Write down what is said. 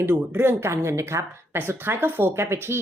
ดูดเรื่องการเงินนะครับ แต่สุดท้ายก็โฟกัสไปที่